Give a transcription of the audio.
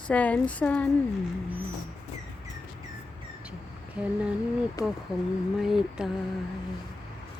แสนสั้น เจ็บแค่นั้นก็คงไม่ตาย